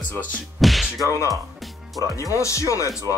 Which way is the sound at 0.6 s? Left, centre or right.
Centre.